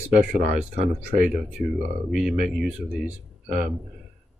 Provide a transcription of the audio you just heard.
Specialized kind of trader to really make use of these.